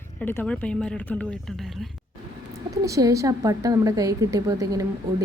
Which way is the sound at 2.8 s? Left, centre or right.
Centre.